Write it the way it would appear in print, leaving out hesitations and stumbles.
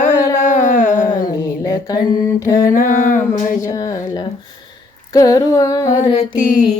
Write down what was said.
नीलकंठ नाम ज्याला. करू आरती.